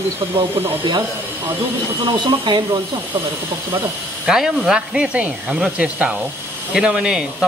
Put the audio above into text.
सद्भावपूर्ण अभ्यास जो चुनावसम्म कायम रहन्छ तपाईँहरूको पक्षबाट? कायम राख्ने चाहिँ हाम्रो चेष्टा हो, किनभने।